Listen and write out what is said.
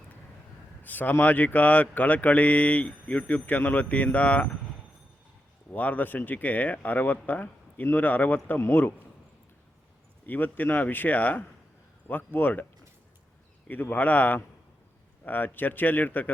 ಸಾಮಾಜಿಕ ಕಳಕಳಿ YouTube channel ವತಿಯಿಂದ ವಾರದ ಸಂಚಿಕೆ 263. ಇವತ್ತಿನ ವಿಷಯ ವಕ್ಫ್ ಬೋರ್ಡ್. ಇದು ಬಹಳ ಚರ್ಚೆಯಲ್ಲಿರ್ತಕ್ಕಂಥ.